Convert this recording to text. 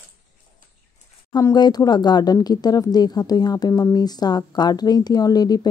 हम गए थोड़ा गार्डन की तरफ, देखा तो यहाँ पे मम्मी साग काट रही थी ऑलरेडी।